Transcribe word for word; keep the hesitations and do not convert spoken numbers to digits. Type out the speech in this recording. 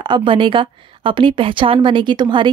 अब बनेगा, अपनी पहचान बनेगी तुम्हारी।